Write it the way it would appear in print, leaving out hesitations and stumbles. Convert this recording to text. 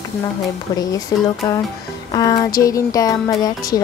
হয়ে ভরে গেছিলো, কারণ যেই দিনটা আমরা যাচ্ছিলাম।